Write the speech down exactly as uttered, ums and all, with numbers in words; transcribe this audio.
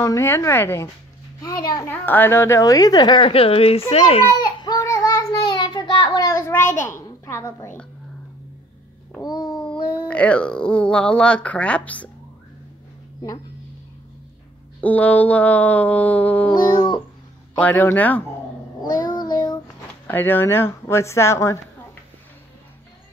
Own handwriting. I don't know. I don't know either. Let me see. I wrote it, wrote it last night and I forgot what I was writing, probably. Lu. It, Lala Craps? No. Lolo. Lu. I don't know. Lulu. I don't know. What's that one?